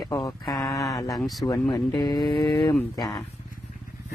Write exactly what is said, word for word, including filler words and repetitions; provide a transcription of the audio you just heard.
ออกค่ะ หลังสวนเหมือนเดิมจ้ะ